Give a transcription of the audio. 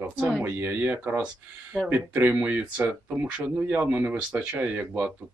Це моє. Я якраз Давай. підтримую це, тому що, ну, явно не вистачає, як багато.